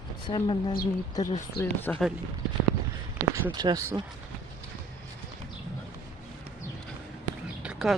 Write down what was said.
Це мене не інтересує взагалі, якщо чесно. Тут така.